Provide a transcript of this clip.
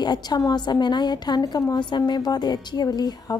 अच्छा मौसम है ना, यह ठंड का मौसम में बहुत ही अच्छी वाली हवा।